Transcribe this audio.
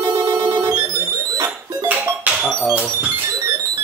Uh-oh.